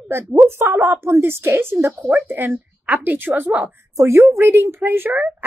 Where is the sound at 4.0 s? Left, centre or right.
Right.